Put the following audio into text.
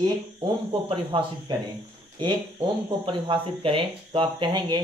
1 ओम को परिभाषित करें, 1 ओम को परिभाषित करें तो आप कहेंगे।